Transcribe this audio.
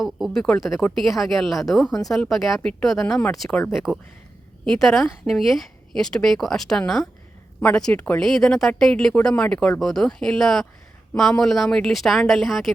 ಉಬ್ಬಿಕೊಳ್ತದೆ, ಕೊಟ್ಟಿಗೆ ಹಾಗೆ ಅಲ್ಲ ಅದು. ಒಂದು ಸ್ವಲ್ಪ ಗ್ಯಾಪ್ ಇಟ್ಟು ಅದನ್ನು ಮಡಚಿಕೊಳ್ಬೇಕು. ಈ ಥರ ನಿಮಗೆ ಎಷ್ಟು ಬೇಕೋ ಅಷ್ಟನ್ನು ಮಡಚಿ ಇಟ್ಕೊಳ್ಳಿ. ಇದನ್ನು ತಟ್ಟೆ ಇಡ್ಲಿ ಕೂಡ ಮಾಡಿಕೊಳ್ಬೋದು, ಇಲ್ಲ ಮಾಮೂಲು ನಾವು ಇಡ್ಲಿ ಸ್ಟ್ಯಾಂಡಲ್ಲಿ ಹಾಕಿ.